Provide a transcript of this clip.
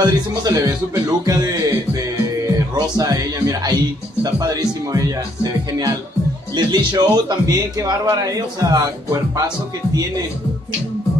Padrísimo se le ve su peluca de rosa a ella, mira, ahí está padrísimo ella, se ve genial. Leslie Shaw también, qué bárbara, o sea, cuerpazo que tiene.